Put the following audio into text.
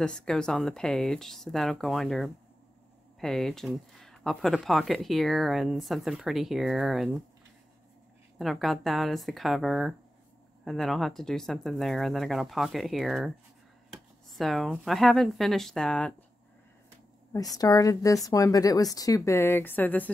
This goes on the page, so that'll go on your page, and I'll put a pocket here and something pretty here, and then I've got that as the cover, and then I'll have to do something there, and then I got a pocket here. So I haven't finished that. I started this one, but it was too big, so this is